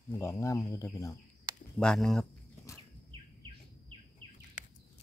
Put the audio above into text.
ดอกงามอยู่เด้อพี่น้อง บานหนึ่งครับ